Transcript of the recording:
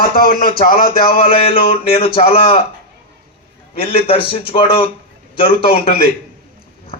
వాతావరణం చాలా దేవాలయాలు నేను చాలా వెళ్ళి దర్శించుకోవడం జరుగుతూ ఉంటుంది.